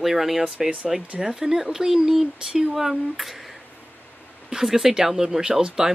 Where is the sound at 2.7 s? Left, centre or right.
Centre.